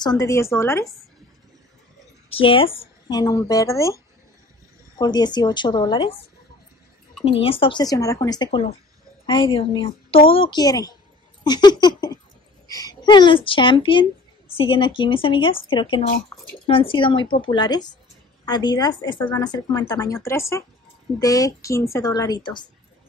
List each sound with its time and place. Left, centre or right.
0.0 s speech: centre
2.2 s speech: left
7.2 s a woman's voice: left
11.4 s laughter: centre
12.6 s a woman's voice: centre
16.3 s drip: centre
16.6 s a woman's voice: left